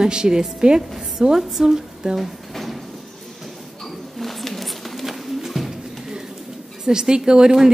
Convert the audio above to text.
Și respect, soțul tău. Să știi că oriunde